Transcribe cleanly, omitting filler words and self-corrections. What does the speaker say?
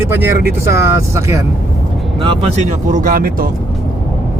Panyero dito sa sasakyan. Napapansin nyo, puro gamit to.